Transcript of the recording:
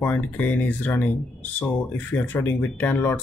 Point gain is running. So if you are trading with 10 lot